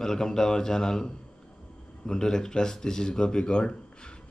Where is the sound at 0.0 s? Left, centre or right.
Centre.